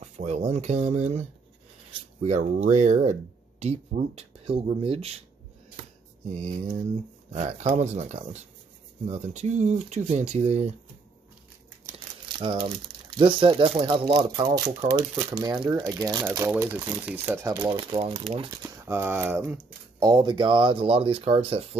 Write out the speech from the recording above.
Foil uncommon. We got a rare, a Deeproot Pilgrimage. And, alright, commons and uncommons. Nothing too fancy there. This set definitely has a lot of powerful cards for Commander. Again, as always, it seems these sets have a lot of strong ones. All the gods, a lot of these cards have